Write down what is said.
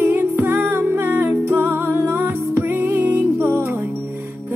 In summer, fall, or spring, boy.